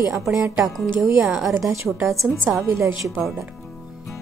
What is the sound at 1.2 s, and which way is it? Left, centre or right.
A woman's voice, centre.